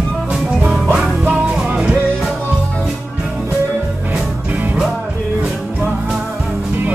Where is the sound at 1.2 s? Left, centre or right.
Centre.